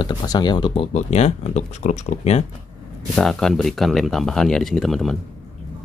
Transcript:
Terpasang ya untuk baut-bautnya, untuk skrup-skrupnya. Kita akan berikan lem tambahan ya di sini teman-teman.